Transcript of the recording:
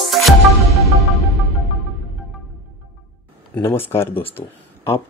नमस्कार दोस्तों, आप।